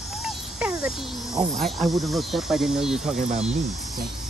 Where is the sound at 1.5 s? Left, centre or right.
Centre.